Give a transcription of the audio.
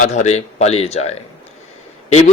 আধারে পালিয়ে যায়। এই।